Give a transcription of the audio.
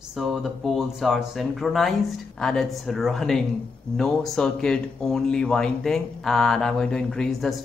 So the poles are synchronized and it's running. No circuit, only winding. And I'm going to increase this.